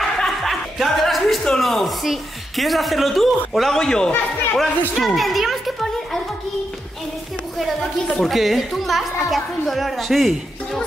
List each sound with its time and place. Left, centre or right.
0.2 s music: centre
1.6 s a woman's voice: centre
4.6 s speech: centre
7.5 s a woman's voice: centre